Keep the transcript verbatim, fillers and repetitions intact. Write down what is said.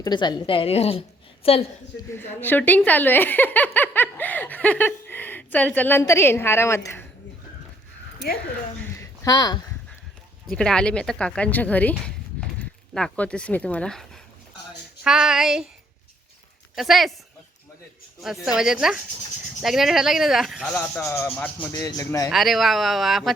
इकडे चालले तयारी करायला. चल, शूटिंग चालू आहे. चल चल, नंतर येईन आरामात. हां, इकडे आले मी आता काकांच्या घरी. दाखवतेस मी तुम्हाला. हाय, कसं आहेस? मस्त, मजेत ना? लग्न ठरला की नाही जा? झाला, आता मार्च मध्ये लग्न आहे. अरे वा वा वा.